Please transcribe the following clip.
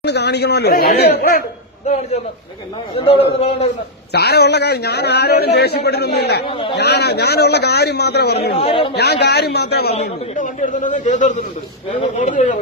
കാണിക്കണമല്ലോ. സാറേ, ഉള്ള കാര്യം ഞാൻ ആരോടും ദേഷ്യപ്പെടുന്നൊന്നുമില്ല. ഞാനുള്ള കാര്യം മാത്രമേ പറഞ്ഞുള്ളൂ. ഞാൻ കാര്യം മാത്രമേ പറഞ്ഞുള്ളൂ. കേസെടുത്തിട്ടുണ്ട്.